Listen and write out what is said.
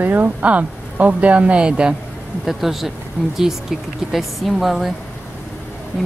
Of the Oneida. Это тоже индийские какие-то символы.